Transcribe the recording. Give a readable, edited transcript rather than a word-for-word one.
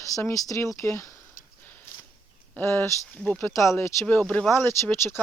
Самі стрілки, бо питали, чи ви обривали, чи ви чекали.